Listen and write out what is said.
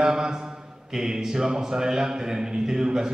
Que llevamos adelante en el Ministerio de Educación.